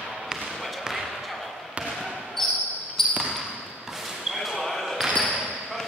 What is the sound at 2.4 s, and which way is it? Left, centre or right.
Basketball bounce, centre.